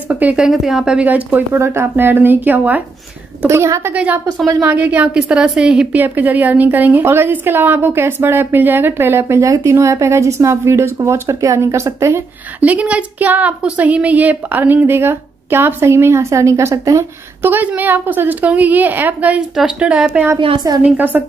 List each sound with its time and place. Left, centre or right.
0.1 s speech: centre
0.4 s a woman's voice: centre
1.0 s speech: right
1.5 s a woman's voice: right
3.4 s a woman's voice: right
3.9 s a woman's voice: centre
5.9 s a woman's voice: right
9.4 s a woman's voice: right
12.5 s speech: right
17.4 s speech: right
20.7 s a woman's voice: right
21.1 s speech: centre